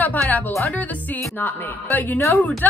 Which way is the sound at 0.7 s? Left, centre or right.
Left.